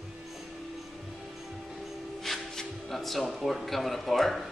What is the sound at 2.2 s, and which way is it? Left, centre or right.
Speech, centre.